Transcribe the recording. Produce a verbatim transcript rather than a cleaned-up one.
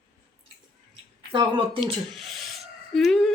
నాకు మొత్తించు.